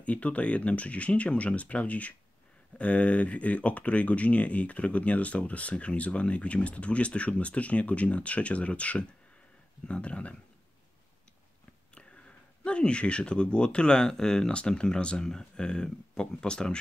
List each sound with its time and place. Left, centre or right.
0.0 s speech: left
11.9 s speech: left